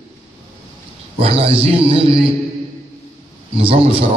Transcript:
وإحنا عايزين نلغي نظام الفرعون.